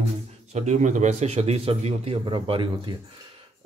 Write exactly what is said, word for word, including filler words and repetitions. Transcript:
सर्दियों में तो वैसे शदीद सर्दी होती है, बर्फ़बारी होती है।